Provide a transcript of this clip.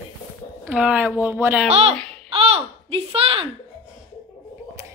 Alright, well, whatever. Oh, the fun!